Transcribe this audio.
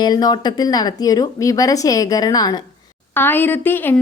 മേൽനോട്ടത്തിൽ നടത്തിയൊരു വിവരശേഖരണമാണ്.